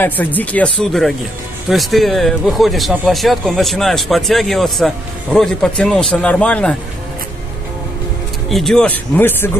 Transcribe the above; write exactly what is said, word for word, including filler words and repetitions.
Дикие судороги. То есть ты выходишь на площадку, начинаешь подтягиваться, вроде подтянулся нормально, идешь, мышцы